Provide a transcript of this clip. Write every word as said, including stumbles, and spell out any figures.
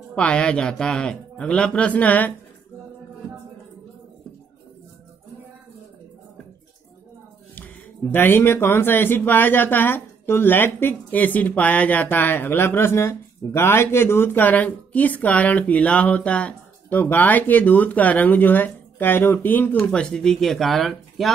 पाया जाता है। अगला प्रश्न है, दही में कौन सा एसिड पाया जाता है? तो लैक्टिक एसिड पाया जाता है। अगला प्रश्न है, गाय के दूध का रंग किस कारण पीला होता है? तो गाय के दूध का रंग जो है कैरोटीन की उपस्थिति के कारण क्या।